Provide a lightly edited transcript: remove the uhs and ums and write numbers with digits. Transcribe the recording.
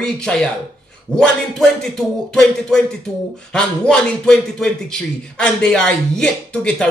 Retrial. One in 2022 and one in 2023, and they are yet to get a